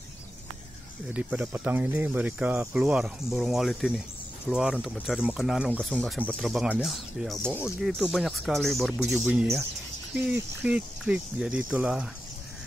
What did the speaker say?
Jadi pada petang ini mereka keluar, burung walet ini keluar untuk mencari makanan unggas-unggas yang berterbangan ya. Ya, begitu banyak sekali berbunyi-bunyi ya. Krik krik krik. Jadi itulah.